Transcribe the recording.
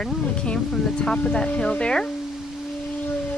We came from the top of that hill there.